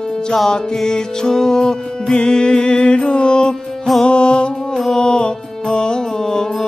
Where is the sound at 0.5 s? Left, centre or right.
Left.